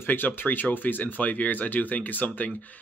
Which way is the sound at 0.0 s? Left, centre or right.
Left.